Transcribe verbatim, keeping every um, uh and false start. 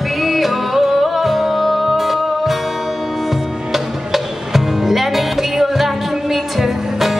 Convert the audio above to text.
Be yours. Let me feel like you meet her.